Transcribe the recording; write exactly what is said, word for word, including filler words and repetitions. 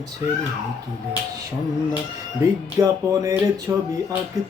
ছেলে নিখিলেশ সন্ন্যাল বিজ্ঞাপনের ছবি আঁকতে।